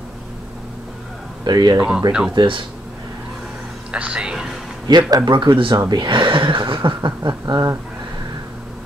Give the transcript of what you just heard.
Better yet, I can break it with this. Let's see. Yep, I broke it with a zombie.